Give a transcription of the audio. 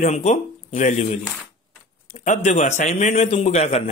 हमको वैल्यू मिली। अब देखो असाइनमेंट में तुमको क्या करना।